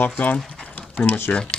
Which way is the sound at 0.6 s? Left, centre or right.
Left.